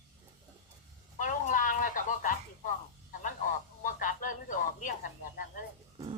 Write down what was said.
บ่ลงรางแล้วก็บ่กลับอีกพ้องถ้ามันออกบ่กลับเลยมันจะออกเลี่ยงกันแบบนั้นเลย